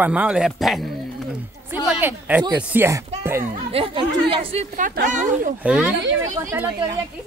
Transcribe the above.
Más le dije pen. Sí, porque es que sí es pen. Es que Chuy así trata a Julio. Sí. Ah, que me contó el otro día que hizo.